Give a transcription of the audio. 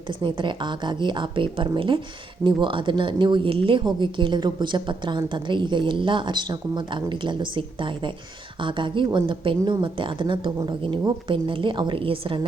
ಸ್ನೇಹಿತರೆ. ಹಾಗಾಗಿ ಆ ಪೇಪರ್ ಮೇಲೆ ನೀವು ಅದನ್ನು ನೀವು ಎಲ್ಲೇ ಹೋಗಿ ಕೇಳಿದ್ರು ಭುಜಪತ್ರ ಅಂತಂದರೆ ಈಗ ಎಲ್ಲ ಅರಿಶಿನ ಕುಂಕುಮದ ಅಂಗಡಿಗಳಲ್ಲೂ ಸಿಗ್ತಾ ಇದೆ. ಹಾಗಾಗಿ ಒಂದು ಪೆನ್ನು ಮತ್ತು ಅದನ್ನು ತೊಗೊಂಡೋಗಿ ನೀವು ಪೆನ್ನಲ್ಲಿ ಅವರ ಹೆಸರನ್ನು.